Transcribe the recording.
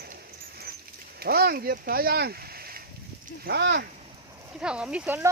ทองเหยียบสายยาง ช้า พี่ทองมีสวน